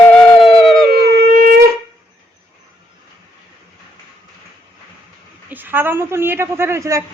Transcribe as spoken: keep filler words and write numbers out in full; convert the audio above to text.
এই সাদা মতো নিয়ে এটা কোথায় রয়েছে দেখ।